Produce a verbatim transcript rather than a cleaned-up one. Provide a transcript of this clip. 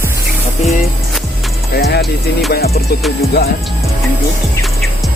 Tapi kayaknya di sini banyak perkutut juga ya. Tunggu.